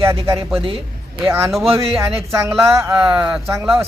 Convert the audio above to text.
अधिकारीपदी हे अनुभवी आणि एक चांगला चांगला.